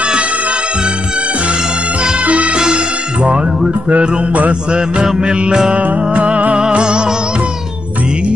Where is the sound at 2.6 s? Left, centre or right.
Right.